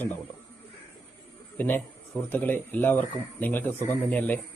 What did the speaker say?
ഉണ്ടാവുമല്ലോ. പിന്നെ സുഹൃത്തുക്കളെ, എല്ലാവർക്കും നിങ്ങൾക്ക് സുഖം തന്നെയല്ലേ?